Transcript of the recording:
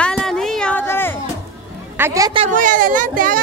A la niña otra vez. Aquí está muy adelante.